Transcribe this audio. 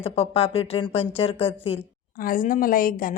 तर पप्पा आपली ट्रेन पंक्चर करतील. आज ना मला एक गाणं.